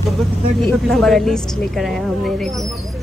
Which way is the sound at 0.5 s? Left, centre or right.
Centre.